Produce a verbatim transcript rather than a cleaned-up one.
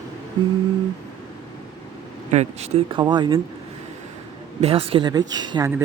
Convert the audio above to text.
Hmm. Evet, işte Kawaii'nin beyaz kelebek yani.